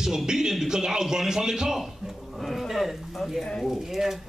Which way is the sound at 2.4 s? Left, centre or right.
Centre.